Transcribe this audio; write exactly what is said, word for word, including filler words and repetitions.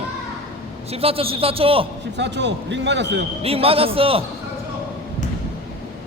십사 초, 십사 초. 십사 초 링 맞았어요. 링 맞았어.